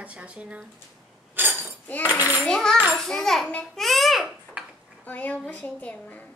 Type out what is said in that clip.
小心哦。你很好吃的。我又不行点吗？